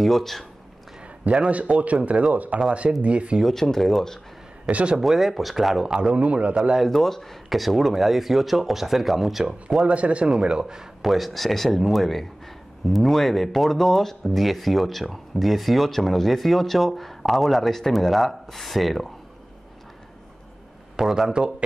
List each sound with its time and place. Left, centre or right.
0.0 s speech: centre
1.2 s speech: right
3.0 s speech: right
3.5 s speech: centre
4.6 s speech: right
5.0 s speech: centre
5.9 s speech: centre
6.1 s speech: right
6.8 s speech: centre
9.8 s speech: right
10.2 s speech: right
11.1 s speech: centre
21.3 s speech: right